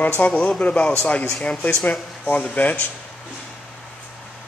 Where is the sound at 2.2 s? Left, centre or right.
Left.